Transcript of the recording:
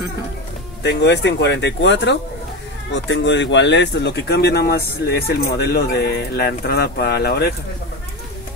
Tengo este en 44 o tengo igual esto. Lo que cambia nada más es el modelo de la entrada para la oreja.